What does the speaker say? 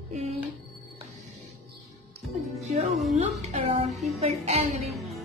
Joe looked around. He felt angry.